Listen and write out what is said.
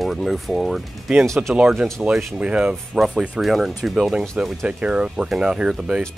Move forward. Being such a large installation, we have roughly 302 buildings that we take care of working out here at the base.